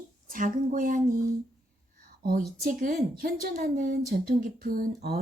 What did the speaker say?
작은 고양이. 이 책은 현존하는 전통 깊은